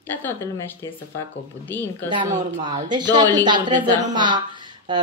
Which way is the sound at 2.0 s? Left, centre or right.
Centre.